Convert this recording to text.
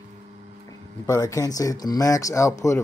But I can say that the max output of